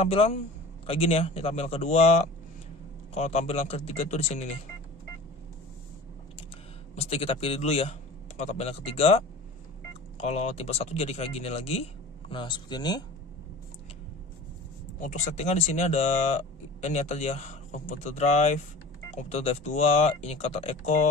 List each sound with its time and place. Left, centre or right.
0.0 s speech: left
7.0 s speech: left
15.0 s speech: left